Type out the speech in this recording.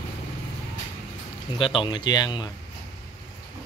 Cũng cả tuần rồi chưa ăn mà.